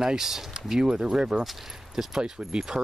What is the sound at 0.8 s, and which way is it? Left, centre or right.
Speech, right.